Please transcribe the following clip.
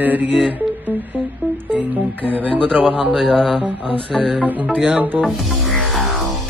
Serie en que vengo trabajando ya hace un tiempo.